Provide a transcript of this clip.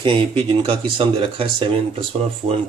AP जिनका की सम दे रखा है 7n + 1 और 4n।